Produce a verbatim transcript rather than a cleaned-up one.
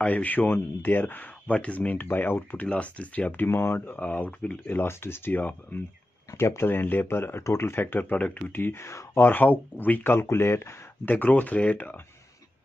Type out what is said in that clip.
I have shown there what is meant by output elasticity of demand, uh, output elasticity of um, capital and labor, uh, total factor productivity, or how we calculate the growth rate.